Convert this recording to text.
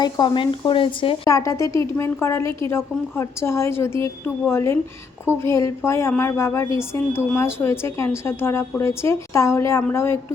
Comment করেছে, টাটাতে treatment করালে কীরকম খরচা হয় যদি একটু বলেন, খুব হেল্প হয়। আমার বাবা রিসেন্ট 2 মাস হয়েছে ক্যান্সার ধরা পড়েছে, তাহলে আমরাও একটু।